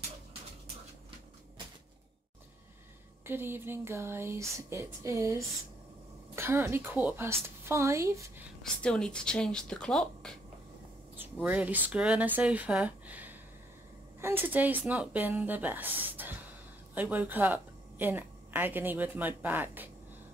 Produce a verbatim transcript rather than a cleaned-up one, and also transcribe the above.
Good evening, guys. It is currently quarter past five. We still need to change the clock. It's really screwing us over. And today's not been the best. I woke up in agony with my back.